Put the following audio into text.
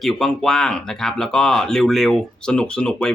กิลกว้างๆนะครับแล้วก็เร็วๆ สนุกสนุกไ